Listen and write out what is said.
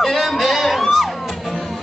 Mens.